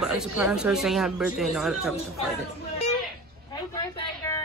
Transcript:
I surprise her saying happy birthday and all that type of stuff like that. Happy birthday, girl.